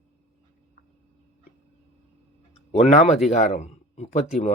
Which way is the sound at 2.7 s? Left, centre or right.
Left.